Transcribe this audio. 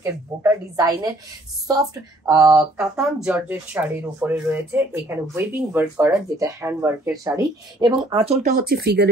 বোটা ডিজাইনের সফট কাতান জর্জেট শাড়ির উপরে রয়েছে। এখানে ওয়েভিং ওয়ার্ক করা, যেটা হ্যান্ড ওয়ার্কের শাড়ি, এবং আঁচলটা হচ্ছে ফিগারের।